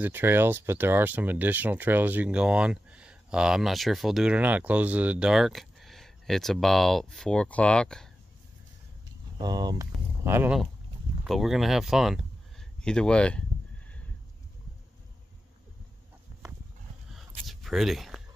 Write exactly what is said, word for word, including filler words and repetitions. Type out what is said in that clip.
The trails, but there are some additional trails you can go on. Uh, I'm not sure if we'll do it or not. It closes at dark. It's about four o'clock. Um, I don't know, but we're gonna have fun either way. It's pretty.